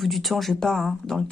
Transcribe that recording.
Du temps, j'ai pas, hein, dans le